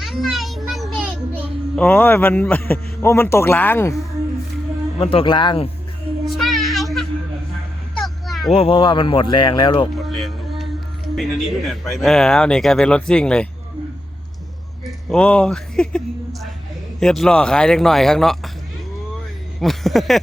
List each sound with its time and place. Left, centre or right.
0.0 s children playing: centre
1.7 s a man's voice: centre
4.9 s speech: left
6.2 s a sound: centre
8.5 s a man's voice: centre
10.2 s music: centre
11.1 s speech: centre
14.8 s speech: centre
19.5 s speech: centre